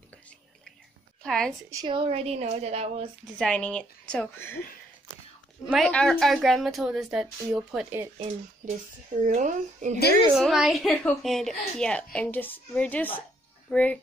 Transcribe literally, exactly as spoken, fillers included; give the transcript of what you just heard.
See you later. Plants. She already knows that I was designing it. So my our, our grandma told us that we'll put it in this room, in her This is room. My room. And yeah, I'm just we're just we're.